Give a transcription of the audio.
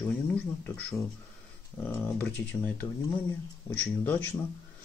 Не нужно, так что обратите на это внимание. Очень удачно.